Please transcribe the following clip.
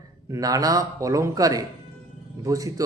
নানা অলঙ্কারে ভূষিত।